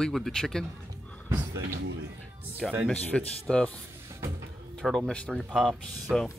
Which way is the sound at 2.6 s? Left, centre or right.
Centre.